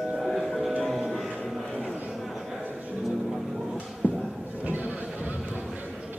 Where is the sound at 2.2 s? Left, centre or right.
Centre.